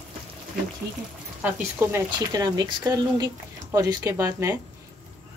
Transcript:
ठीक है, अब इसको मैं अच्छी तरह मिक्स कर लूँगी और इसके बाद मैं।